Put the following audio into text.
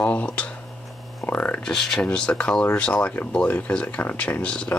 Where it just changes the colors. I like it blue because it kind of changes it